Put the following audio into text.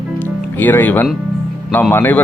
இறைவன் நம் அனைவர்.